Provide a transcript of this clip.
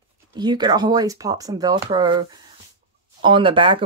You could always pop some Velcro on the back of